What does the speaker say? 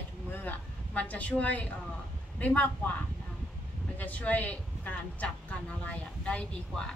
ถุงมือมันจะช่วย ได้มากกว่านะมันจะช่วยการจับการอะไรอ่ะได้ดีกว่า